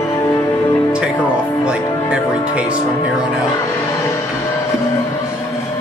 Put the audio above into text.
Take her off, like, every case from here on out.